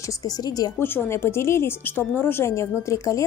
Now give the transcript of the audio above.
Среде. Ученые поделились, что обнаружение внутри колец